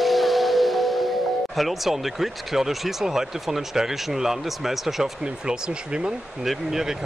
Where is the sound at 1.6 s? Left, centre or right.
Centre.